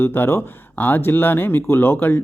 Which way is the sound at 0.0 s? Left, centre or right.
Left.